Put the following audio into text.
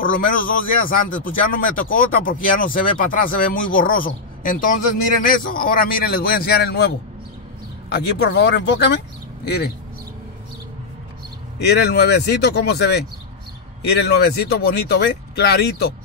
Por lo menos 2 días antes. Pues ya no me tocó otra porque ya no se ve para atrás, se ve muy borroso. Entonces miren eso. Ahora miren, les voy a enseñar el nuevo. Aquí por favor enfócame. Miren. Miren el nuevecito cómo se ve. Miren el nuevecito bonito, ve, clarito.